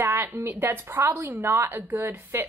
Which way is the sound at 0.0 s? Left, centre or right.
Right.